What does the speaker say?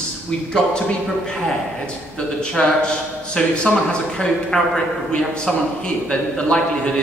We've got to be prepared that the church, so if someone has a COVID outbreak, if we have someone here, then the likelihood